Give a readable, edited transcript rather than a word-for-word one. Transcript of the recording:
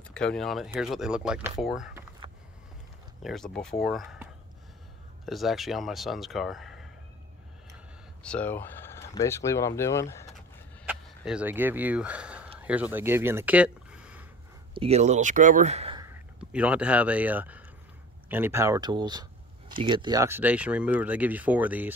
The coating on it. Here's what they look like before. There's the before. This is actually on my son's car. So basically what I'm doing is they give you, here's what they give you in the kit. You get a little scrubber. You don't have to have any power tools. You get the oxidation remover. They give you 4 of these.